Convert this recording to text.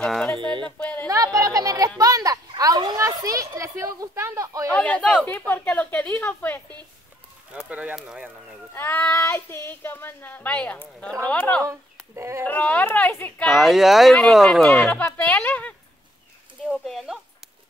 Por eso él no puede. No, pero que me responda. ¿Aún así le sigo gustando o ya no? Sí, porque lo que dijo fue sí. No, pero ya no me gusta. Ay, sí, cómo no. Vaya, don Rorro. Rorro, y si cae. Ay, ay, Rorro. Los papeles. Dijo que ya no.